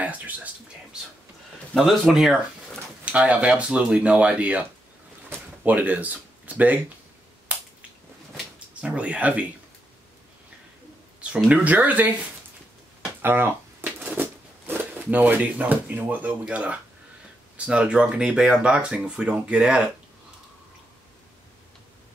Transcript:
Master System games. Now this one here, I have absolutely no idea what it is. It's big. It's not really heavy. It's from New Jersey. I don't know. No idea. No, you know what though? We gotta... It's not a drunken eBay unboxing if we don't get at it.